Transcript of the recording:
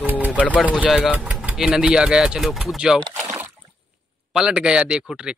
तो गड़बड़ हो जाएगा। ये नदी आ गया, चलो कूद जाओ। पलट गया देखो ट्रैक्टर।